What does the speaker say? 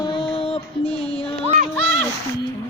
अपनी आरती।